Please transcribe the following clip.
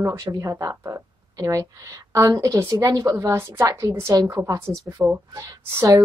I'm not sure if you heard that, but anyway. Okay, so then you've got the verse, exactly the same chord patterns before. So.